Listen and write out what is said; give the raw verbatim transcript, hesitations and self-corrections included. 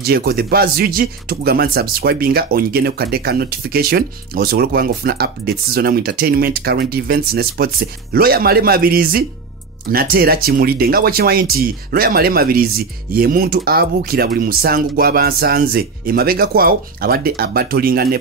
Jeko The Buzz U G, tukugamba nti subscribinga, onyige ne kukadde ka notification osobole okuba nga ofuna updates zonna mu entertainment, current events ne sports. Lawyer Male Mabirizi nate era kimulidde nga bwekimanyi nti Lawyer Male Mabirizi ye muntu abuukira buli musango gw'abansanze. Emabegako awo abadde abatolinga ne.